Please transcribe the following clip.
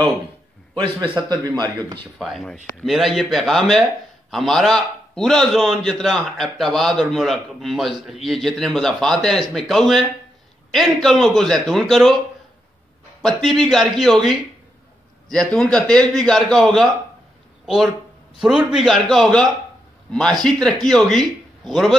होगी और इसमें 70 बीमारियों की शिफा है। मेरा ये पैगाम है, हमारा पूरा जोन जितना एबटाबाद और ये जितने मज़ाफ़ात हैं इसमें कऊ हैं, इन कऊओं को जैतून करो, पत्ती भी घर की होगी, जैतून का तेल भी घर का होगा और फ्रूट भी घर का होगा, माशी तरक्की होगी, गुर्बत।